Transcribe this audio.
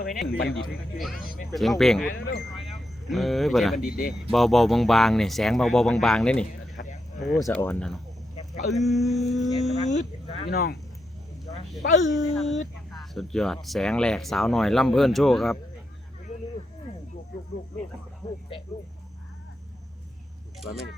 บัณฑิต เสียงเป้ง เอ้ยบ่นะ บัณฑิตเด้ เบาๆบางๆนี่แสงเบาๆบางๆเด้นี่ โอ้สะอ่อนนะเนาะ ปื๊ดพี่น้อง ปื๊ด สุดยอดแสงแรกสาวหน่อยล่ำเพิ่นโชว์ครับ สวยไหม